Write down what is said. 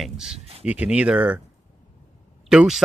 You can either do